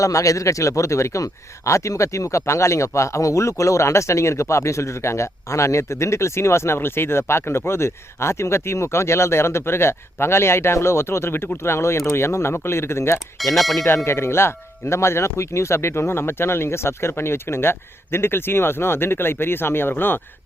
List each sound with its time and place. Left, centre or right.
0.0 s speech: left
13.1 s speech: centre
13.8 s speech: left